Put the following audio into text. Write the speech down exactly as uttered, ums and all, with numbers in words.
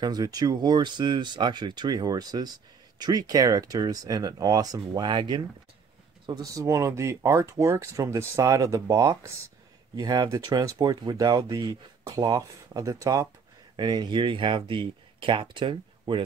Comes with two horses, actually three horses, three characters, and an awesome wagon. So this is one of the artworks from the side of the box. You have the transport without the cloth at the top, and then here you have the captain with a